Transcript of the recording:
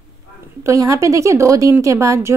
तो यहाँ पे देखिए 2 दिन के बाद जो